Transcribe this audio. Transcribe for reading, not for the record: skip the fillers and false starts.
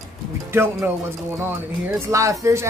We don't know what's going on in here. It's live fish.